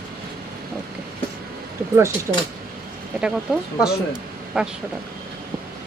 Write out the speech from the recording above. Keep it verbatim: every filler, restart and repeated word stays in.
ওকে। একটু খোলার সিস্টেম আছে। এটা কত? পাঁচশো। পাঁচশো টাকা।